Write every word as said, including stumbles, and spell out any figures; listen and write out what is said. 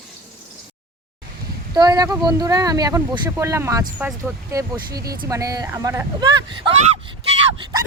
তো এই দেখো বন্ধুরা, আমি এখন বসে পড়লাম মাছ ফাছ ধরতে বসিয়ে দিয়েছি, মানে আমার।